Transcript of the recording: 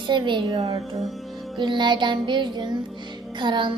Veriyordu. Günlerden bir gün karanlık.